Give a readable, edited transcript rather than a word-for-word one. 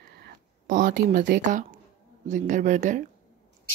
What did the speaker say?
बहुत ही मज़े का जिंगर बर्गर।